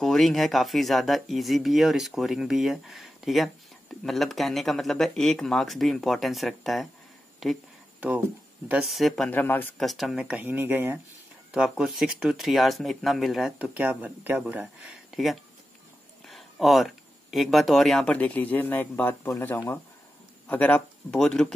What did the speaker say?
Scoring है काफ़ी ज़्यादा ईजी भी है और स्कोरिंग भी है, ठीक है। मतलब कहने का मतलब है एक मार्क्स भी इम्पोर्टेंस रखता है, ठीक। तो 10 से 15 मार्क्स कस्टम में कहीं नहीं गए हैं, तो आपको 6 to 3 hours में इतना मिल रहा है तो क्या बुरा है, ठीक है। और एक बात और यहाँ पर देख लीजिए, मैं एक बात बोलना चाहूँगा, अगर आप बोथ ग्रुप।